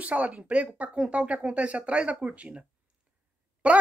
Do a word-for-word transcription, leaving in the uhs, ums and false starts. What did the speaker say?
Sala de Emprego para contar o que acontece atrás da cortina. Pra